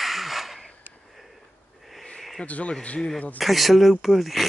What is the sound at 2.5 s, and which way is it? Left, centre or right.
Speech, left.